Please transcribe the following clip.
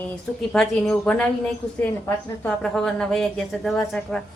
સૂકી ભાજીને એવું બનાવી નાખ્યું છે અને પાર્ટનર તો આપણે સવારના વયા ગયા છે દવા છાંટવા.